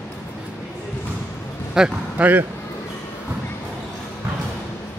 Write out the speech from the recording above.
Hey, how are you?